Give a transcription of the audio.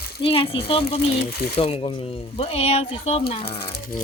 นี่ไงสีส้มก็มี สีส้มก็มี เบอร์ L สีส้มนะ นี่